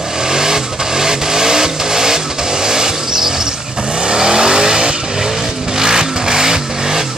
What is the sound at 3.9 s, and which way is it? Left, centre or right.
Vehicle, right.